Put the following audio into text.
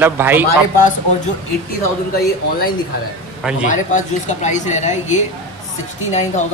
मतलब भाई हमारे पास और जो 80,000 का ये ऑनलाइन दिखा रहा है, हाँ जी। हमारे पास जो इसका प्राइस रह रहा है ये 69,000।